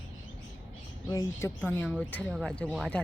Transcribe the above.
왜 이쪽 방향으로 틀어가지고 와다.